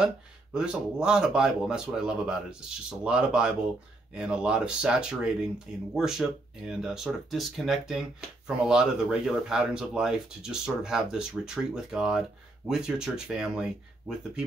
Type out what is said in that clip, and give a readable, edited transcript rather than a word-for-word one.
But there's a lot of Bible, and that's what I love about it. It's just a lot of Bible and a lot of saturating in worship and sort of disconnecting from a lot of the regular patterns of life to just sort of have this retreat with God, with your church family, with the people.